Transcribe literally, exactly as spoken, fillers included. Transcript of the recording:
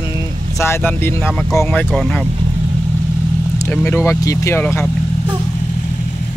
ทรายดันดินเอามากองไว้ก่อนครับ จะไม่รู้ว่ากี่เที่ยวแล้วครับ